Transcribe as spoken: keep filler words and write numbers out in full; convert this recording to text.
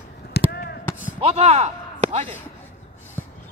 Опа! Айде!